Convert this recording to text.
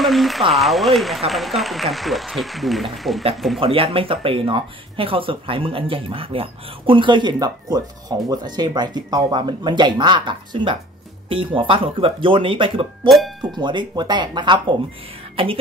มันมีฝาเว้ยนะครับอันนี้ก็เป็นการตรวจเช็คดูนะครับผมแต่ผมขออนุญาตไม่สเปรย์เนาะให้เขาเซอร์ไพรส์มึงอันใหญ่มากเลยอะคุณเคยเห็นแบบขวดของ Versace Bright Crystal ป่ะมันใหญ่มากอะซึ่งแบบตีหัวฟาดหัวคือแบบโยนนี้ไปคือแบบปุ๊บถูกหัวได้หัวแตกนะครับผมอันนี้ก็